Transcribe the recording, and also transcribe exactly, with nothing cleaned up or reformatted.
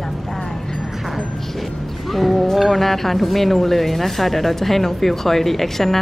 รับได้ค่ะ ค่ะ โอเคโอ้น่าทานทุกเมนูเลยนะคะ เดี๋ยวเราจะให้น้องฟิลคอย reaction.